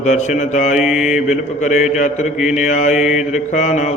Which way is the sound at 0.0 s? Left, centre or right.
Left.